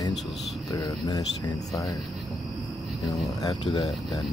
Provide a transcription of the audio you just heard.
Angels, they're administering fire. You know, after that.